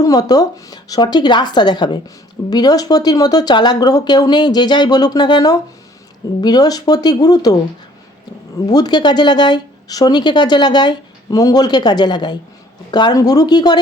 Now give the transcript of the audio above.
মতো সঠিক রাস্তা দেখাবে। বৃহস্পতির মতো চালাক গ্রহ কেউ নেই, যে যাই বলুক না কেন। বৃহস্পতি গুরু তো বুধকে কাজে লাগায়, শনিকে কাজে লাগায়, মঙ্গলকে কাজে লাগায়। কারণ গুরু কী করে?